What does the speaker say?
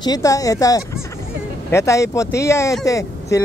Chita, esta hipotilla, si